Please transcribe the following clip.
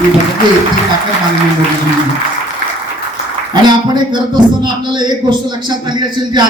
बनवली, इतकी ताकद माननीय मोदीजींनी. आणि आपण हे करत असताना आपल्याला एक गोष्ट लक्षात आली असेल, जी.